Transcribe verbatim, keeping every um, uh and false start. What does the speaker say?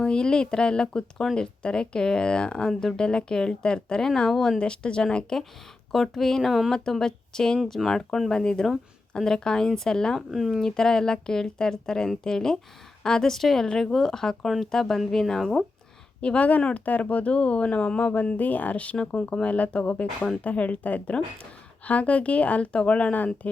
ಇಲ್ಲಿ ಈ ಥರ ಎಲ್ಲ ಕುತ್ಕೊಂಡಿರ್ತಾರೆ, ಕೇ ದುಡ್ಡೆಲ್ಲ ಕೇಳ್ತಾ ಇರ್ತಾರೆ. ನಾವು ಒಂದಷ್ಟು ಜನಕ್ಕೆ ಕೊಟ್ವಿ. ನಮ್ಮಮ್ಮ ತುಂಬ ಚೇಂಜ್ ಮಾಡ್ಕೊಂಡು ಬಂದಿದ್ದರು, ಅಂದರೆ ಕಾಯಿನ್ಸ್ ಎಲ್ಲ ಈ ಥರ ಎಲ್ಲ ಕೇಳ್ತಾ ಇರ್ತಾರೆ ಅಂತೇಳಿ ಆದಷ್ಟು ಎಲ್ರಿಗೂ ಹಾಕ್ಕೊಳ್ತಾ ಬಂದ್ವಿ ನಾವು. ಇವಾಗ ನೋಡ್ತಾ ಇರ್ಬೋದು, ನಮ್ಮಮ್ಮ ಬಂದು ಅರಿಶಿನ ಕುಂಕುಮ ಎಲ್ಲ ತೊಗೋಬೇಕು ಅಂತ ಹೇಳ್ತಾಯಿದ್ರು. ಹಾಗಾಗಿ ಅಲ್ಲಿ ತೊಗೊಳ್ಳೋಣ ಅಂಥೇಳಿ.